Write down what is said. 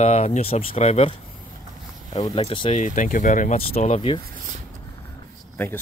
New subscriber. I would like to say thank you very much to all of you. Thank you.